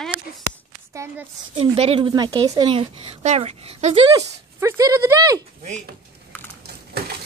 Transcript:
I have this stand that's embedded with my case. Anyway, whatever. Let's do this. First hit of the day. Wait.